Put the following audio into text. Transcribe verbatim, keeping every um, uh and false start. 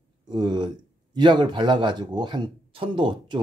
그 유약을 발라가지고 한 천도쯤.